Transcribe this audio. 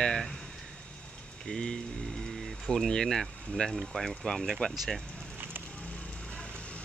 Cái phun như thế nào. Đây mình quay một vòng cho các bạn xem.